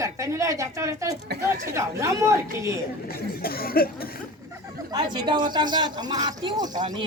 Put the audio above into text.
Tani le jatuh jatuh, cidau nomor kiri. Ai cidau tangga mati utani.